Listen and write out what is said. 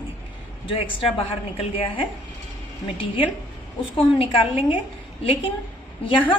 जो एक्स्ट्रा बाहर निकल गया है मटेरियल उसको हम निकाल लेंगे, लेकिन यहाँ।